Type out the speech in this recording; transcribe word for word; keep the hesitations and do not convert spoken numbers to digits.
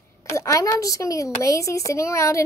'Cause I'm not just gonna be lazy sitting around and